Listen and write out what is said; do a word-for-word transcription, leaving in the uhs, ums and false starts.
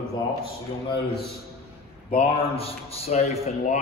Vaults. You'll notice Barnes, safe, and lock.